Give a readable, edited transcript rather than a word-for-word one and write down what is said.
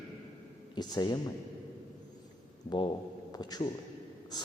І це є ми, бо почули.